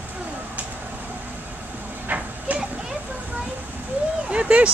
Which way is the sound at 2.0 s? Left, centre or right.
Right.